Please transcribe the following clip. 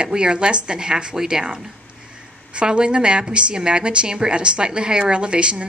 We are less than halfway down. Following the map, we see a magma chamber at a slightly higher elevation than